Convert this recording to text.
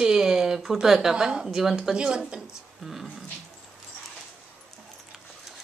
Photo आहे का bye जिवंत पंछी? जिवंत पंछी.